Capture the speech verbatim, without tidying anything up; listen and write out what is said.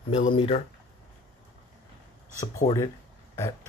millimeter, supported at